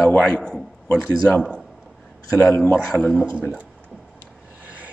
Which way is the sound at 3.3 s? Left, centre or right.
Right.